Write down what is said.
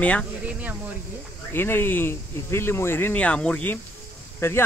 Ειρήνη Αμούργη. Είναι η φίλη μου Ειρήνη Αμούργη. Παιδιά,